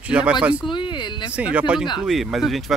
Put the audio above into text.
Já vai fazer. Incluir ele, né? Sim, já pode incluir, mas a gente vai